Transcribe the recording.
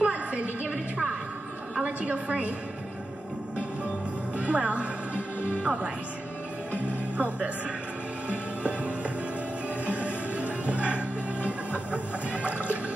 Come on, Cindy, give it a try. I'll let you go free. Well, all right. Hold this.